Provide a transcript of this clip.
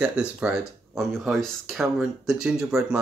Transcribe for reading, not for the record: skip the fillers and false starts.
Get This Bread. I'm your host, Cameron, the Gingerbread Man.